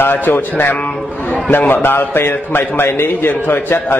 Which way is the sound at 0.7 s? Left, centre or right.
Left.